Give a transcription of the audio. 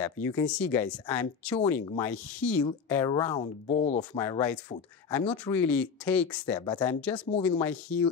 You can see, guys, I'm turning my heel around ball of my right foot. I'm not really take step, but I'm just moving my heel.